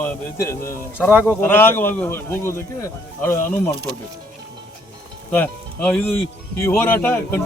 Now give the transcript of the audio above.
ಸರಾಗವಾಗಿ ಹೋಗೋದಕ್ಕೆ ಅನುವು ಮಾಡಿಕೊಡ್ಬೇಕು. ಇದು ಈ ಹೋರಾಟ.